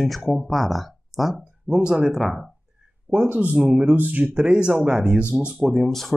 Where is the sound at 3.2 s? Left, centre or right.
Right.